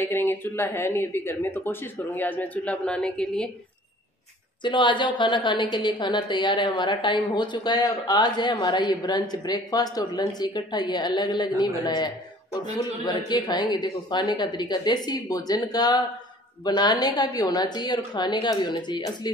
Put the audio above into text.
करेंगे। चूल्हा है नहीं अभी घर में, तो कोशिश करूँगी आज मैं चूल्हा बनाने के लिए। चलो आ जाओ खाना खाने के लिए, खाना तैयार है, हमारा टाइम हो चुका है। और आज है हमारा ये ब्रंच, ब्रेकफास्ट और लंच इकट्ठा, ये अलग अलग नहीं बनाया है और फुल भर के खाएंगे। देखो खाने का तरीका देसी भोजन का बनाने का भी होना चाहिए और खाने का भी होना चाहिए। असली।